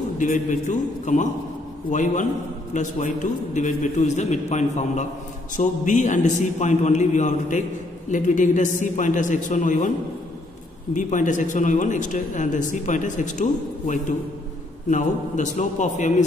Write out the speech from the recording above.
Divide by 2 comma y1 plus y2 divided by 2 is the midpoint formula. So B and C point only we have to take. Let me take it as C point as x1 y1, B point as x1 y1, x2, and the C point as x2 y2. Now the slope of M is